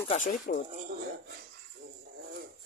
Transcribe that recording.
O cachorro e pronto.